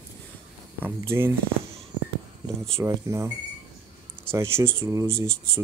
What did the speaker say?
I'm doing that right now. So I choose to lose it to.